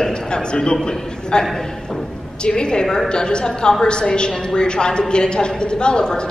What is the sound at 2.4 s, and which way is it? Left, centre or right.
A woman's voice, left.